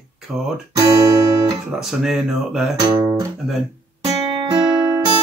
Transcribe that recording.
chord. So that's an A note there, and then.